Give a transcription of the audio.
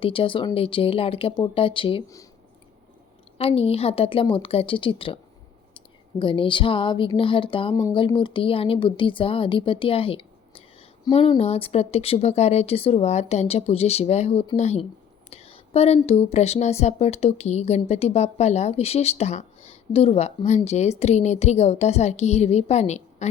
तिच्या सोंडेचे, लाडक्या पोटाचे आणि हातातल्या मोदकाचे चित्र. गणेश हा विघ्नहर्ता, मंगलमूर्ती आणि बुद्धीचा अधिपती आहे. म्हणूनच प्रत्येक शुभकार्याची सुरुवात त्यांच्या पूजेशिवाय होत नाही. परंतु प्रश्न असा पडतो की गणपती बाप्पाला विशेषतः दुर्वा म्हणजेच त्रिनेत्री गवतासारखी हिरवी पाने.